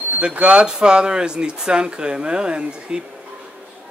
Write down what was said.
The godfather is Nitzan Kramer, and he